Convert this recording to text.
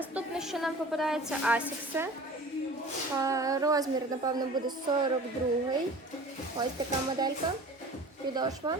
Наступне, що нам попадається, асікси. Розмір, напевно, буде 42-й. Ось така моделька. Підошва.